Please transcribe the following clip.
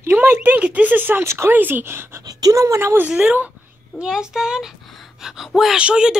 You might think this sounds crazy. You know when I was little? Yes, Dad? Well, I show you the